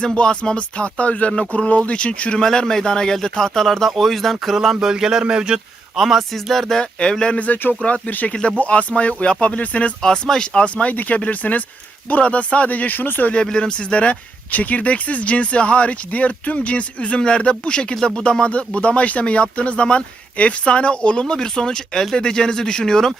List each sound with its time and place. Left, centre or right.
0.0 s speech: left
2.4 s speech: centre
4.8 s speech: centre
6.0 s speech: centre
6.3 s speech: centre
6.7 s speech: left
7.3 s speech: left
10.0 s speech: centre
10.8 s speech: left
13.3 s speech: left